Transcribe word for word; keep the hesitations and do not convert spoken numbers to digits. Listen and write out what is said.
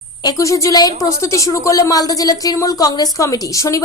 একুশে জুলাইয়ের প্রস্তুতি শুরু করল মালদা জেলা তৃণমূল কংগ্রেস কমিটি। শনিবার।